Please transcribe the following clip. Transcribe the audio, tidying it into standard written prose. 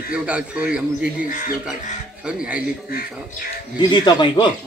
एउटा छोरी हाम्रो दिदी एउटा छ नि, अहिले पनि छ। दिदी तपाईँको?